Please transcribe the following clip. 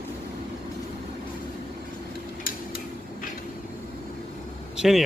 Jenny.